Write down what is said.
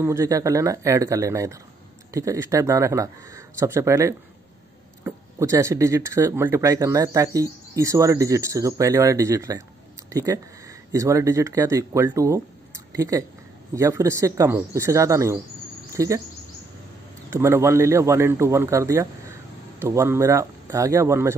मुझे क्या कर लेना, ऐड कर लेना इधर, ठीक है। इस टाइप ध्यान रखना, सबसे पहले कुछ ऐसे डिजिट से मल्टीप्लाई करना है ताकि इस वाले डिजिट से जो पहले वाले डिजिट रहे, ठीक है, इस वाले डिजिट क्या है तो इक्वल टू हो, ठीक है, या फिर इससे कम हो, इससे ज़्यादा नहीं हो, ठीक है। तो मैंने 1 ले लिया, 1 इंटू 1 कर दिया तो 1 मेरा आ गया, 1 में से।